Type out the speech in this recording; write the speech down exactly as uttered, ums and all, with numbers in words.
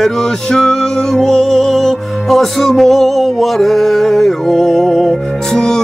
る主を、明日も我を。